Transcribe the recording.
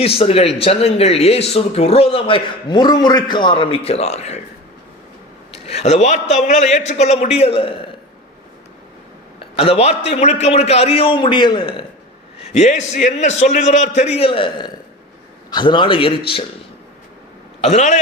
சீஷர்கள், ஜனங்கள் இயேசுவுக்கு விரோதமாய் முறுமுறுக்க ஆரம்பிக்கிறார்கள். அந்த வார்த்தை அவங்களால ஏற்றுக்கொள்ள முடியல. அந்த வார்த்தை முழுக்க முழுக்க அறியவும் முடியல. இயேசு என்ன சொல்லுகிறார் தெரியல. அதனால எரிச்சல், அதனால.